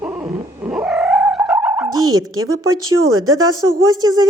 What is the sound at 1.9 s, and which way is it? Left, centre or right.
Bow-wow, centre.